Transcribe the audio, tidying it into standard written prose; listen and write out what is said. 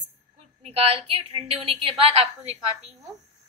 इसको निकाल के ठंडे होने के बाद आपको दिखाती हूँ।